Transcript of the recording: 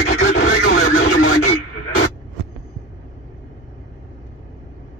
Good signal there, Mr. Mikey.